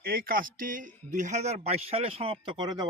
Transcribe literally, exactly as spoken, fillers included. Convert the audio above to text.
এই কাজটি দুই হাজার বাইশ সালে সমাপ্ত করে দেওয়া।